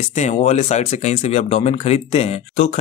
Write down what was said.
बेचते हैं वो वाले साइट से कहीं से भी आप डोमेन खरीदते हैं तो।